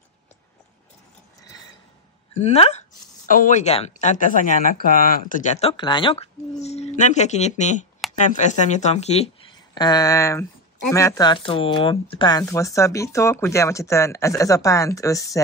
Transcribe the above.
Na? Ó, igen, hát ez anyának a, tudjátok, lányok. Nem kell kinyitni, nem, ezt nem nyitom ki. Melltartó pánt hosszabbítók, ugye, vagy hát ez a pánt össze.